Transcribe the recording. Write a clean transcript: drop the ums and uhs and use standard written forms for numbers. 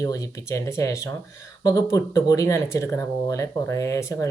യോജിപ്പിച്ചതിന്റെ ശേഷം നമുക്ക് പുട്ടുപൊടി നനച്ചെടുക്കുന്ന പോലെ കുറേശ്ശെ.